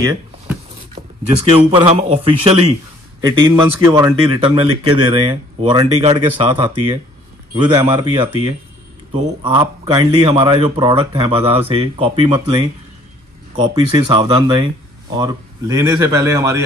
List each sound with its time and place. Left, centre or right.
0.0 s a sound: centre
1.7 s speech: centre
13.7 s speech: centre